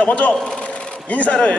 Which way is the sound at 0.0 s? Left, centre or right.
Left.